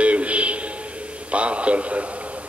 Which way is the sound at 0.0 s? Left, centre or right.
Right.